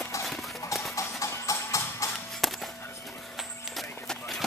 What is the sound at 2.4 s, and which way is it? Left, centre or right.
Music, centre.